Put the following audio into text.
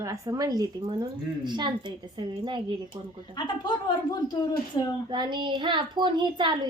असं म्हणली ती, म्हणून शांत येते सगळी, नाही गेले कोण कुठं. आता फोनवर बोलतो रोजच. आणि हा फोन ही चालू.